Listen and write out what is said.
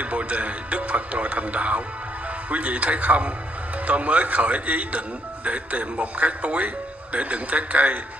Bồ Đề, Đức Phật ngồi thành đạo. Quý vị thấy không, tôi mới khởi ý định để tìm một cái túi để đựng trái cây.